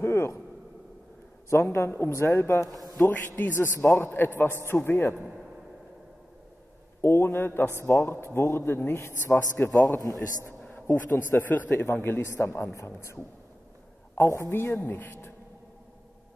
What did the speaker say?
Hören, sondern um selber durch dieses Wort etwas zu werden. Ohne das Wort wurde nichts, was geworden ist, ruft uns der vierte Evangelist am Anfang zu. Auch wir nicht.